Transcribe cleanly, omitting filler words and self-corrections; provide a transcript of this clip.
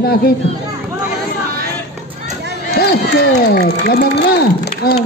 Nakit. Basket! Lamang na ang